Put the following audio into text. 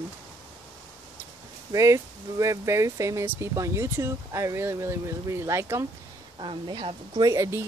Very, very, very famous people on YouTube. I really, really, really, really like them. They have great ideas.